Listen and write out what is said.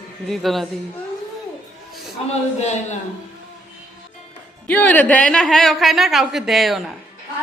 দিত না দিই। আমার দেয় না। কি হইরে দেয় না? হ্যাঁ, ও খায় না, কাউকে দেয়ও না।